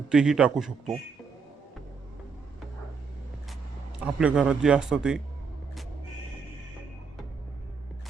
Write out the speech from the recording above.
तेही टाकू शकतो. आपल्या घरात जे असतं ते.